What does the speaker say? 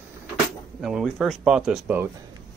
Now, when we first bought this boat,